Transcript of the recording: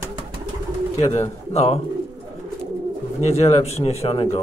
Kiedy? No. W niedzielę przyniesiony go.